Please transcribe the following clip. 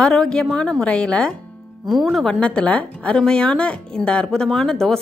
ஆரோக்கியமான முறையில் 3 வண்ணத்தில் அருமையான இந்த அற்புதமான தோசை.